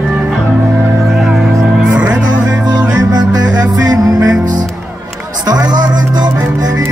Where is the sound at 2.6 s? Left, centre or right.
Right.